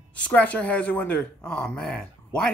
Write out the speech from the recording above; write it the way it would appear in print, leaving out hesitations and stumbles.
Scratch our heads and wonder, oh man, why